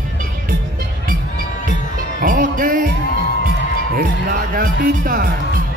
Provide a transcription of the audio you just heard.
Ok, en la gatita.